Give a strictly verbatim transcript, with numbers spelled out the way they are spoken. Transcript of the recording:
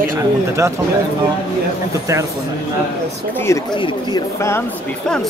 عن منتجاتهم، لأنه أنتم بتعرفوا انه إحنا كثير كثير كثير fans ب fans.